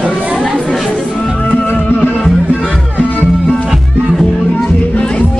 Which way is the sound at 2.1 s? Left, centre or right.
Centre.